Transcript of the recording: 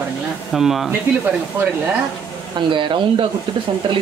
பாருங்களேன். ஆமாம். நெத்தியில் பாருங்க, ஃபோர்ஹெட்ல அங்கே ரவுண்டாக கொடுத்துட்டு சென்டர்லேயும்.